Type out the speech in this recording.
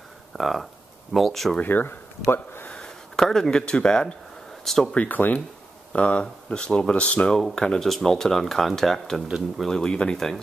mulch over here. But the car didn't get too bad. It's still pretty clean. Just a little bit of snow kind of just melted on contact and didn't really leave anything.